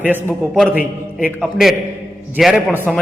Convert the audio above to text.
Facebook ઉપરથી એક update જ્યારે પણ સમય.